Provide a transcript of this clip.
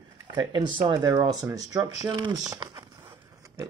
Okay, inside there are some instructions. It